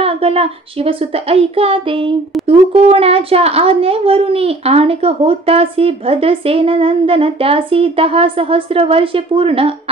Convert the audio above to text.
लागला शिवसुत ऐका ते. तू कोणाच्या आज्ञेवरुनी आणिक होतासी भद्रसेन नंदन, त्यासी 10,000 वर्षे पूर्ण.